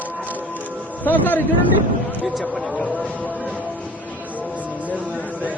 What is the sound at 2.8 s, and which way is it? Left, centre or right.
Speech, left.